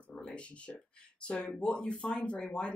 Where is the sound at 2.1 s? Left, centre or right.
Left.